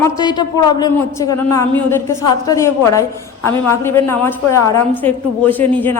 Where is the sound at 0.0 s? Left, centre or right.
Centre.